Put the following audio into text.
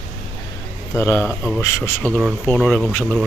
তারা অবশ্য সুন্দরবন 15 এবং সুন্দরবন।